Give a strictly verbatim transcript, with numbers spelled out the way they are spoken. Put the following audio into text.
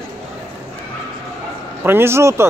Промежуток.